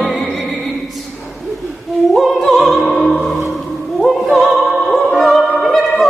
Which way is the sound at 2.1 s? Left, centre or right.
Centre.